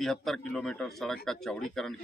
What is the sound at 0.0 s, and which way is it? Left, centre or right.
Speech, centre.